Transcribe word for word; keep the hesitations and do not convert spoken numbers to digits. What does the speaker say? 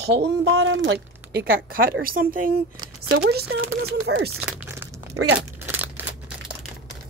Hole in the bottom, like it got cut or something. So we're just gonna open this one first. Here we go.